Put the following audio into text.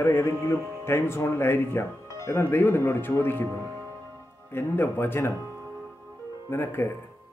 ഏതെങ്കിലും ടൈം സോണിലായിരിക്കാം. എന്നാൽ ദൈവം നിങ്ങളോട് ചോദിക്കുന്നു, എന്റെ വചനം നിനക്ക്